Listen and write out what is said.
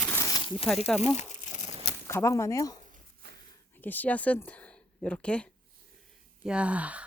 이파리가 뭐 가방만 해요. 이렇게 씨앗은 이렇게. 야.